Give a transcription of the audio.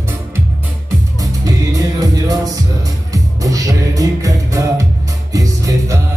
И не вернется уже никогда, и следа.